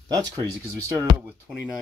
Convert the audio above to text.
That's crazy because we started out with 29.